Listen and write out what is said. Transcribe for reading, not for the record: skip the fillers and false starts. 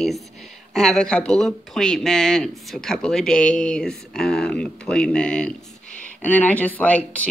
I have a couple of appointments, a couple of days, appointments. And then I just like to